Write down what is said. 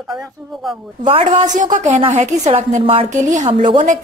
Ward वासियों का कहना है कि सड़क निर्माण के लिए हम लोगों ने।